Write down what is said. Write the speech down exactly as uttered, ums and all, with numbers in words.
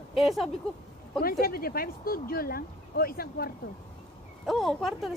Kaya sabi ko, pag one seventy-five, studio lang? O isang kwarto? Oo, kwarto na.